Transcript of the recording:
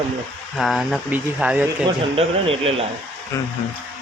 હા, નક બીજી ખાવી હોય તો કહેજો. પેટમાં ઠંડક રહે ને એટલે લાવે. હમ હમ.